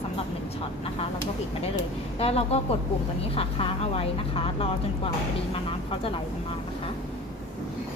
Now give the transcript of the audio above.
สำหรับ1ช็อตนะคะ เราก็ปิดมาได้เลย แล้วเราก็กดปุ่มตัวนี้ค่ะค้างเอาไว้นะคะ รอจนกว่าปริมาณน้ำเขาจะไหลลงมานะคะ